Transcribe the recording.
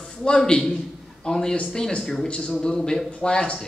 Floating on the asthenosphere, which is a little bit plastic.